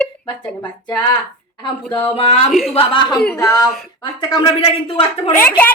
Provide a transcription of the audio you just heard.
বাচ্চা নে বাচ্চা, হাম্পু দাও মা, মুতু বাবা হাম্পু দাও। বাচ্চা কামড়াবি না কিন্তু, বাচ্চা মরে।